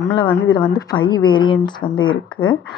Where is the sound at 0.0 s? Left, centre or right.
Centre.